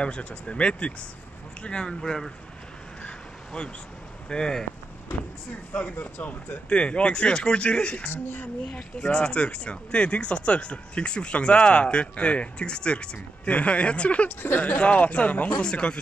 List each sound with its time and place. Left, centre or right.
0.0 s speech: left
3.0 s crow: left
4.3 s speech: centre
5.7 s speech: left
5.9 s speech: left
6.7 s speech: left
8.0 s speech: left
8.7 s speech: centre
14.3 s speech: left
14.6 s speech: left
15.6 s speech: centre